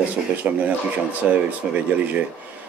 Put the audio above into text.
Soupeř tam měl nějaké šance, my jsme věděli, že